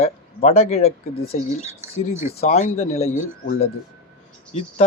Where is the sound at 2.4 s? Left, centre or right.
Left.